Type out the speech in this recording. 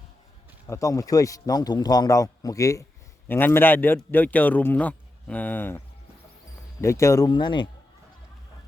เราต้องมาช่วยน้องถุงทองเราเมื่อกี้ อย่างนั้นไม่ได้เดี๋ยวเจอรุมเนาะ เดี๋ยวเจอรุมนะนี่